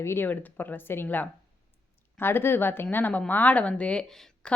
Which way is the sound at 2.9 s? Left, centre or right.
Left.